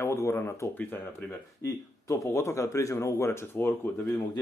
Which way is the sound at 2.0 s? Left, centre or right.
Left.